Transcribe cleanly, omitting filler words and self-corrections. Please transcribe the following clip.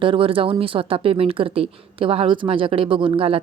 काउंटरवर जाऊन मी स्वतः पेमेंट करते. तेव्हा हळूच माझ्याकडे बघून गालात.